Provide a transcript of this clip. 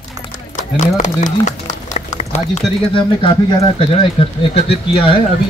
धन्यवाद सुधीर जी। आज जिस तरीके से हमने काफ़ी ज़्यादा कचरा एकत्रित किया है, अभी।